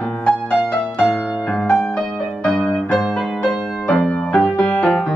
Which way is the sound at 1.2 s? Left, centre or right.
Centre.